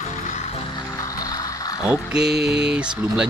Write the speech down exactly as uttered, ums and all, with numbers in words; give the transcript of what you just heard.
Oke, sebelum lanjut.